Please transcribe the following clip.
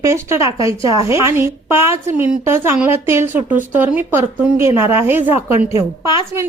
Paste टाकायची आहे आणि 5 मिनिटं चांगला तेल सुटूस तर मी परतून घेणार आहे झाकण ठेवून. 5 मिनिटं.